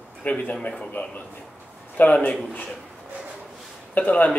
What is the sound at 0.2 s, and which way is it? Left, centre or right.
Speech, left.